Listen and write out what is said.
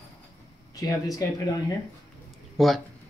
Do you have this guy put on here? What?